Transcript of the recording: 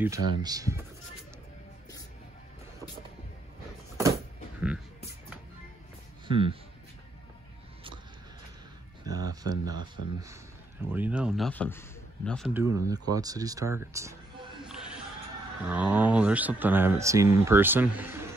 Few times. Nothing, nothing. And what do you know? Nothing. Nothing doing in the Quad Cities Targets. Oh, there's something I haven't seen in person.